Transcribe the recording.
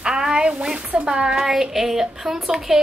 I went to buy a pencil case.